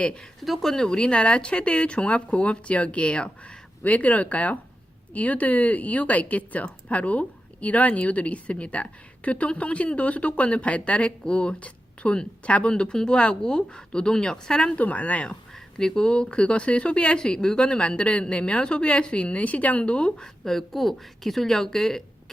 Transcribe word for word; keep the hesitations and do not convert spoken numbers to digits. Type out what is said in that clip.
수도권은 우리나라 최대의 종합공업지역이에요. 왜 그럴까요? 이유들, 이유가 있겠죠. 바로 이러한 이유들이 있습니다. 교통통신도 수도권은 발달했고 돈, 자본도 풍부하고 노동력, 사람도 많아요. 그리고 그것을 소비할 수, 물건을 만들어내면 소비할 수 있는 시장도 넓고 기술력을